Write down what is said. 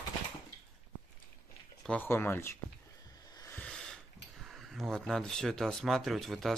Плохой мальчик. Вот, надо все это осматривать, вытаскивать.